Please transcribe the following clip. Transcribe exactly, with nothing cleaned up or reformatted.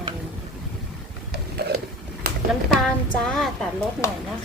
น้ำตาลจ้าตัดรสหน่อยนะ